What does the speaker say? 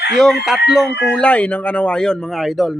Yung tatlong kulay ng kanawayon, mga idol.